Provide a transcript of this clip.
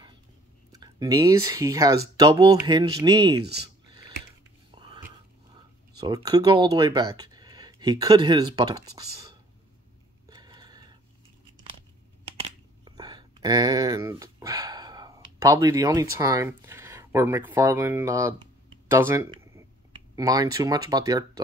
Knees, he has double hinge knees. So it could go all the way back. He could hit his buttocks. And probably the only time where McFarlane doesn't mind too much about the